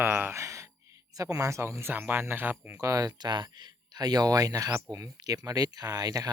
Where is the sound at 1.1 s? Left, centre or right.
Right.